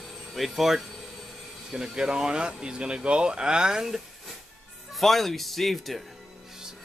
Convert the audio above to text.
Wait for it. He's gonna get on up. He's gonna go, and finally we saved it.